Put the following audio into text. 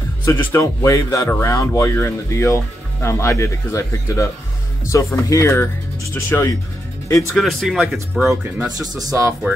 So just don't wave that around while you're in the deal. I did it because I picked it up. So from here, just to show you, it's going to seem like it's broken. That's just the software.